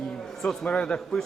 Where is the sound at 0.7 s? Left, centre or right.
Left.